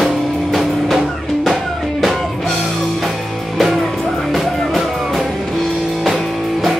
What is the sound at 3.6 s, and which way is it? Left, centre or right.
Music, centre.